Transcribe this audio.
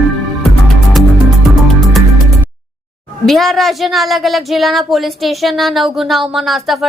બિહાર રાજ્યના અલગ અલગ જિલ્લાના પોલીસ સ્ટેશનના 9 ગુનાઓમાં નાસ્તા.